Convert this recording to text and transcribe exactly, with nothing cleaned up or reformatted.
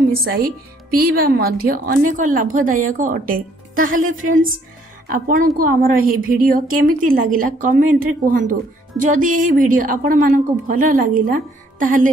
ମିଶାଇ ପିଇବା ମଧ୍ୟ ଅନେକ ଲାଭଦାୟକ ଅଟେ। ତାହେଲେ ଫ୍ରେଣ୍ଡସ୍, ଆପଣଙ୍କୁ ଆମର ଏହି ଭିଡ଼ିଓ କେମିତି ଲାଗିଲା କମେଣ୍ଟରେ କୁହନ୍ତୁ। ଯଦି ଏହି ଭିଡ଼ିଓ ଆପଣମାନଙ୍କୁ ଭଲ ଲାଗିଲା, ତାହେଲେ।